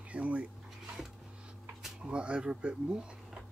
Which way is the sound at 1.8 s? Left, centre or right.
Centre.